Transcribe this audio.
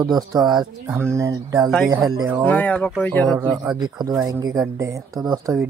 तो दोस्तों आज हमने डाल दिया है लेआउट और अभी खुदवाएंगे गड्ढे। तो दोस्तों।